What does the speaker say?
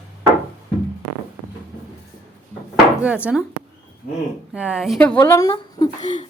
ঠিক আছে না? হ্যাঁ, বললাম না।